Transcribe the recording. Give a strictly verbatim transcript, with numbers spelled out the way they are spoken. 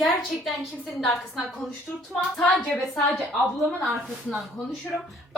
Gerçekten kimsenin de arkasından konuşturtmam. Sadece ve sadece ablamın arkasından konuşurum.